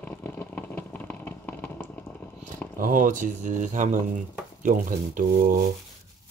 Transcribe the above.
然后其实他们用很多。